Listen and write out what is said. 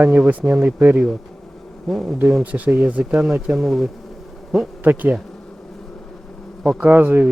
Ранній весняний період. Ну, дивимося, ще язика натягнули. Ну, таке. Показую.